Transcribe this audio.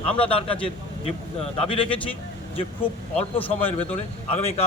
আমরা তার কাছে দাবি রেখেছি যে খুব অল্প সময়ের ভেতরে আগামীকাল।